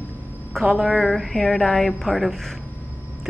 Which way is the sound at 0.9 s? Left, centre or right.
Centre.